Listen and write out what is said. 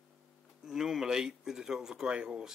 Normally with the sort of a grey horse,